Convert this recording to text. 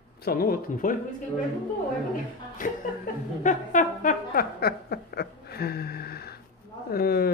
Só no outro, não foi? Por isso que ele perguntou.